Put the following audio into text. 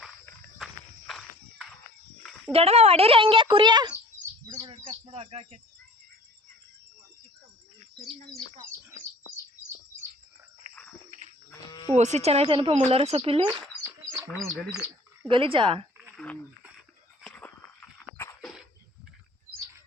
ದೊಡಮ್ಮ, ಹೊಡೀರಿ ಹಂಗೆ ಕುರಿಯ. ಓಸಿ ಚೆನ್ನಾಗೈತೇನಪ್ಪ ಮುಳ್ಳಾರ ಸೊಪ್ಪಿಲ್ಲಿ. ಹ್ಞೂ, ಗಲೀಜು. ಗಲೀಜಾ?